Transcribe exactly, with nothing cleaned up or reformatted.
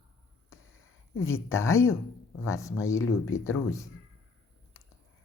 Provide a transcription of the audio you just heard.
Вітаю вас, мої любі друзі!